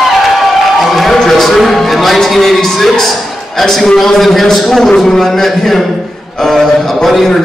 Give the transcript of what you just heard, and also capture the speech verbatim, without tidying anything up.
As a hairdresser in nineteen eighty-six. Actually, when I was in hair school is when I met him. Uh, a buddy introduced